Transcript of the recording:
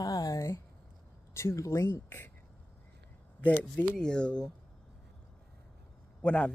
To link that video when I